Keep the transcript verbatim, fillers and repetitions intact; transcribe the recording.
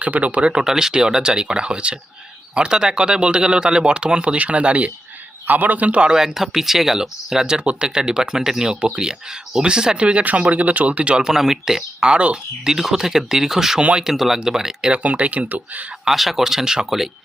পদক্ষেপের ওপরে totally stay order জারি করা হয়েছে। অর্থাৎ এক কথায় বলতে গেলে তাহলে বর্তমান পজিশনে দাঁড়িয়ে আবারও কিন্তু আরও এক ধাপ পিছিয়ে গেল রাজ্যের প্রত্যেকটা ডিপার্টমেন্টের নিয়োগ প্রক্রিয়া। ওবিসি সার্টিফিকেট সম্পর্কিত চলতি জল্পনা মিটতে আরও দীর্ঘ থেকে দীর্ঘ সময় কিন্তু লাগতে পারে, এরকমটাই কিন্তু আশা করছেন সকলেই।